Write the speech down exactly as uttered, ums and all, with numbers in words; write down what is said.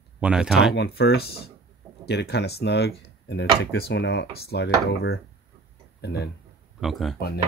The top One at a time? one first, get it kind of snug, and then take this one out, slide it over, and then Okay. button it.